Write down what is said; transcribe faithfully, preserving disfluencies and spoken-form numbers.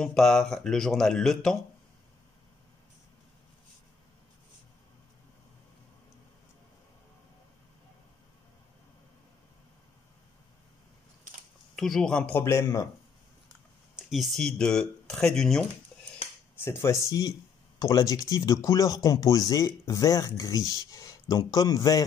Par le journal Le Temps. Toujours un problème ici de trait d'union, cette fois-ci pour l'adjectif de couleur composée vert-gris. Donc comme vert